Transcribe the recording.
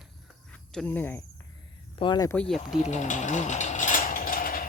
จนเหนื่อย เพราะอะไรเพราะเหยียบดินลงมานี่